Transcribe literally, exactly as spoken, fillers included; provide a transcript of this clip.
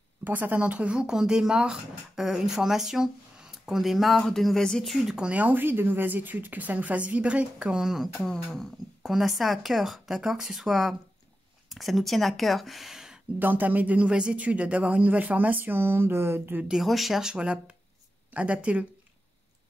Pour certains d'entre vous, qu'on démarre euh, une formation, qu'on démarre de nouvelles études, qu'on ait envie de nouvelles études, que ça nous fasse vibrer, qu'on qu'on, qu'on a ça à cœur, d'accord? Que ce soit, que ça nous tienne à cœur d'entamer de nouvelles études, d'avoir une nouvelle formation, de, de, des recherches, voilà, adaptez-le.